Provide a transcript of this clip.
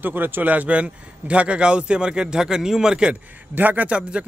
করে চলে আসবেন Dhaka Gausia market, Dhaka new market, Dhaka Chandni Chowk.